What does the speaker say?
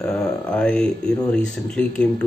I recently came to